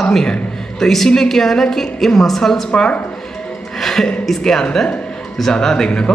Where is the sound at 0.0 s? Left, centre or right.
Centre.